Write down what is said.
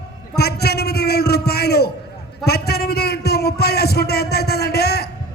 18,000 రూపాయలు. 18 ఇంటూ 30 వేసుకుంటే ఎంత అవుతుందండి?